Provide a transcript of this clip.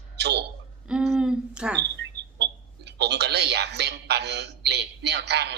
โชค ค่ะ ผมก็เลยอยากแบ่งปันเลขแนวทาง